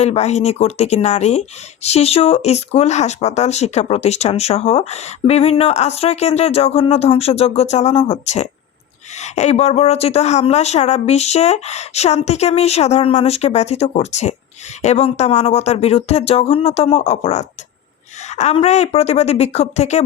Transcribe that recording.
বাহিনী কর্তৃক নারী, শিশু, স্কুল, হাসপাতাল, শিক্ষা প্রতিষ্ঠান সহ বিভিন্ন আশ্রয়কেন্দ্রে জঘন্য ধ্বংসযজ্ঞ চালানো হচ্ছে। এই বর্বরোচিত হামলা সারা বিশ্বে শান্তিকামী সাধারণ মানুষকে ব্যথিত করছে এবং তা মানবতার বিরুদ্ধে জঘন্যতম অপরাধ। আমরা এই প্রতিবাদী বিক্ষোভ থেকে।